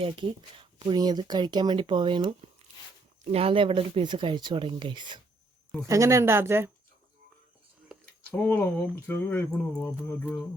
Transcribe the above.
ആക്കി പുഴുങ്ങിയത് കഴിക്കാൻ വേണ്ടി പോവേണു. ഞാൻ ഇവിടെ ഒരു പീസ് കഴിച്ചു തുടങ്ങി ഗൈസ്. എങ്ങനെയുണ്ട് ആർജെ? ചെറിയ കയ്പുണ്ട്. കുഴപ്പമില്ല.